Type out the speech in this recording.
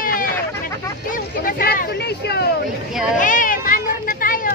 Congratulations! Thank you. Eh, manor na tayo.